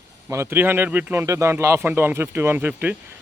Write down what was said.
మన 300 బిట్లు ఉంటే దాంట్లో హాఫ్ అంటే 150 150.